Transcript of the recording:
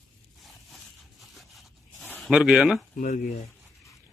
मर गया ना? मर गया है।